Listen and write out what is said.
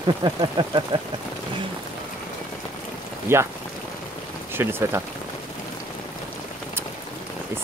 Ja, schönes Wetter. Ist